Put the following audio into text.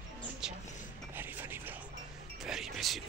Very funny vlog, very amazing.